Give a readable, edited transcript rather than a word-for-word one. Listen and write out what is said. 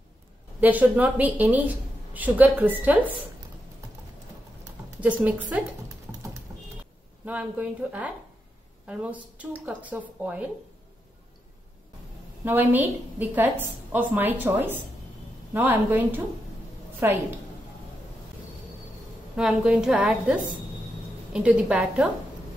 There should not be any sugar crystals. Just mix it. Now I am going to add almost 2 cups of oil. Now I made the cuts of my choice. Now I am going to fry it. Now I am going to add this into the batter.